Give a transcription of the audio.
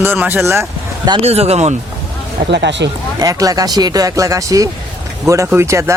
সুন্দর মাশাল্লাহ। দাম দিতেছো কেমন? 1,80,000। 1,80,000। এটাও 1,80,000। গোটা খুবই চেতা।